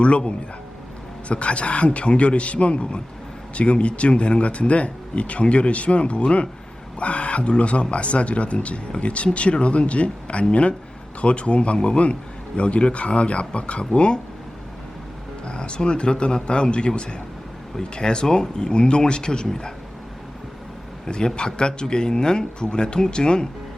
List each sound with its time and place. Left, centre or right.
1.3 s speech: left
15.4 s speech: left
21.1 s speech: left